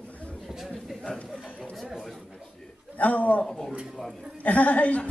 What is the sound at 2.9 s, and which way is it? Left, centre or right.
Speech, left.